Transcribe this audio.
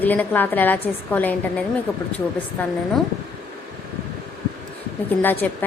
మిగిలిన క్లాత్లు ఎలా చేసుకోవాలి ఏంటనేది మీకు ఇప్పుడు చూపిస్తాను నేను. మీకు ఇందా చెప్పాను.